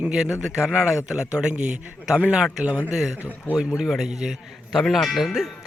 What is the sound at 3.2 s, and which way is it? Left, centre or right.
Speech, left.